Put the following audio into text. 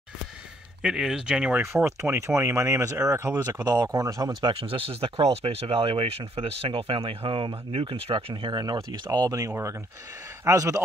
It is January 4th, 2020. My name is Eric Haluzik with All Corners Home Inspections. This is the crawl space evaluation for this single-family home, new construction here in Northeast Albany, Oregon. As with